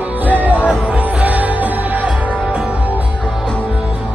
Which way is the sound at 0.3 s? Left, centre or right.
Right.